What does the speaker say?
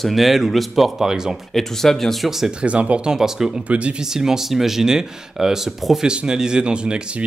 Ou le sport par exemple. Et tout ça, bien sûr, c'est très important parce qu'on peut difficilement s'imaginer se professionnaliser dans une activité.